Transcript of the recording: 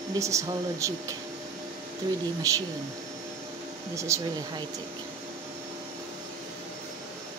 This is Hologic 3D machine. This is really high-tech.